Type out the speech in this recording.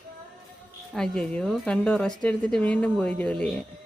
അയ്യോ കണ്ടോ, റെസ്റ്റ് എടുത്തിട്ട് വീണ്ടും പോയി ജോലി ചെയ്യാൻ.